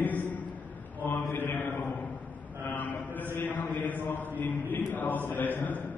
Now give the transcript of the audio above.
Links und wir drehen einfach um. Deswegen haben wir jetzt noch den Winkel ausgerechnet.